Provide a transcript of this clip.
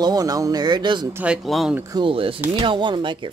Blowing on there, it doesn't take long to cool this, and you don't want to make it